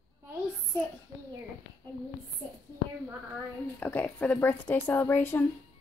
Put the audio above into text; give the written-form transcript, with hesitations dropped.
They sit here and we sit here, Mom. Okay, for the birthday celebration?